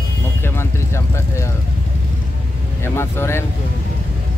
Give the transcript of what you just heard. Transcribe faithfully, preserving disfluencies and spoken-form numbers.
मुख्यमंत्री चंपा Hemant Soren.